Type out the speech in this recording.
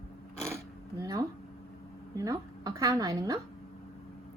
เนาะ เนาะเอาข้าวหน่อยหนึ่งเนาะ